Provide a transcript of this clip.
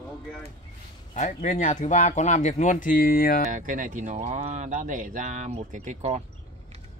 Đấy, bên nhà thứ ba có làm việc luôn thì cây này thì nó đã đẻ ra một cái cây con.